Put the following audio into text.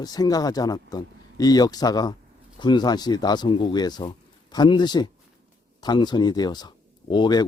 생각하지 않았던 이 역사가 군산시 나성구에서 반드시 당선이 되어서.